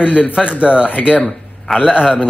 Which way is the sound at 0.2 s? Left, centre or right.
Right.